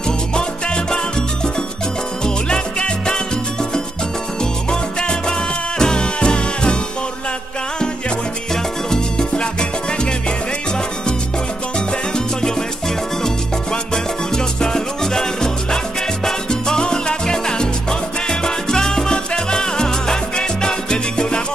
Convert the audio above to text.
¿Cómo te va? Hola, ¿qué tal? ¿Cómo te va? Por la calle voy mirando la gente que viene y va. Muy contento yo me siento cuando escucho saludar. Hola, ¿qué tal? Hola, ¿qué tal? ¿Cómo te va? ¿Cómo te va? Hola, ¿qué tal? Le dije una.